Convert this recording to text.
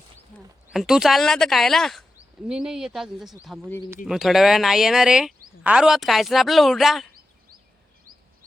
आणि तू चाल ना तर खायला. मी नाही येत अजून, जसं थांबून येते मी तिथे. मग थोड्या वेळा नाही येणार आहे. आरू, आत खायचं ना आपल्याला हुरडा.